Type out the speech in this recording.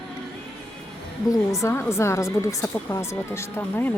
Блуза. Зараз буду все показувати. Штани.